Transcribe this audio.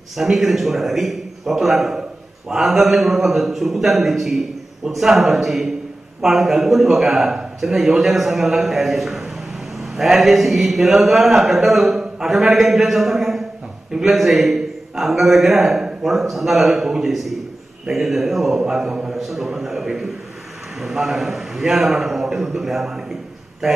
సమీకరించుకున్నాడు. అది గొప్ప దాంట్లో వాళ్ళందరినీ కూడా కొంత చురుకుతనం తెచ్చి ఉత్సాహపరిచి వాళ్ళని కలుపుకొని ఒక చిన్న యువజన సంఘంలాగా తయారు చేసుకున్నాడు. తయారు చేసి ఈ పిల్లల ద్వారా ఆ పెద్దలు ఆటోమేటిక్గా ఇన్ఫ్లుయెన్స్ అవుతారు కదా, ఇన్ఫ్లుయెన్స్ అయ్యి అందరి దగ్గర కూడా చందాలు అవి పోగు చేసి దగ్గర దగ్గర ఓ 25-30 లక్షల రూపాయల దాకా పెట్టి నిర్మాణంగా కళ్యాణ మండపం ఒకటి ముందు గ్రామానికి.